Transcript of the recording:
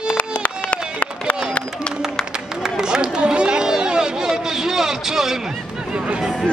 Юу одоо юу харж байгаа энэ?